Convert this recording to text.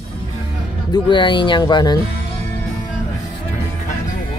누구야 이 양반은?